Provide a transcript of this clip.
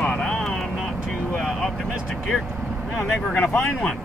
I'm not too optimistic here. I don't think we're going to find one.